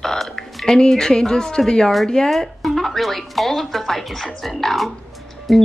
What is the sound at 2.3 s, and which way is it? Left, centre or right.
Speech, centre.